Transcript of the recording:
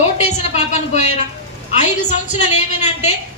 Road వేసిన పాపాన్ని పోయారా? 5 సంవత్సరాలు ఏమైనా అంటే.